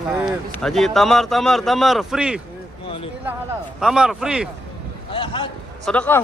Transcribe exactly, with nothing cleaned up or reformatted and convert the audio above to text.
Haji, tamar, tamar, tamar, free. Tamar, free. Sedekah.